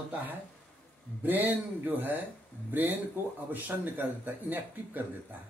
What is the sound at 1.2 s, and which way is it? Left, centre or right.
A man's voice, right.